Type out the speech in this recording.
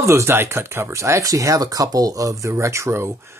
Those die cut covers. I actually have a couple of the retro